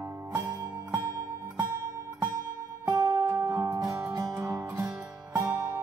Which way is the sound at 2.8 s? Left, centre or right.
Right.